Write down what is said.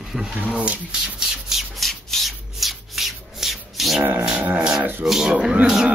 No. Ah,